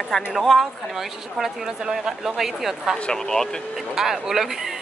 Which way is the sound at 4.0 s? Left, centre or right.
Centre.